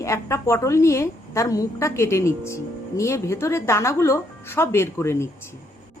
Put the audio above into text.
একটা পটল নিয়ে তার মুখটা কেটে নিচ্ছি, নিয়ে ভেতরের দানাগুলো সব বের করে নিচ্ছি।